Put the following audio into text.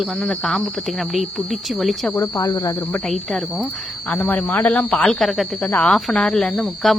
வந்து அந்த காம்பு பார்த்தீங்கன்னா அப்படியே பிடிச்சி வலிச்சா கூட பால் வராது, ரொம்ப டைட்டாக இருக்கும். அந்த மாதிரி மாடெல்லாம் பால் கறக்கிறதுக்கு வந்து 1/2 அன் ஹவர்லேருந்து முக்கால்.